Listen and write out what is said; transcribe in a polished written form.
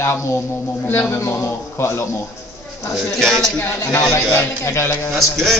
Out more, more, more, more, more, more, more, quite a lot more. That's it. Okay. And now let go, let go, let go. That's good.